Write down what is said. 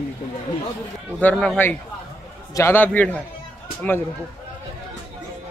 उधर ना भाई ज़्यादा भीड़ है, समझ रहे हो।